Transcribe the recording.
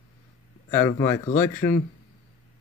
Out of my collection.